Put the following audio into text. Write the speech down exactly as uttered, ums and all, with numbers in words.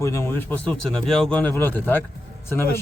Pójdę, mówisz po stówce na białogony wloty, tak? Cena.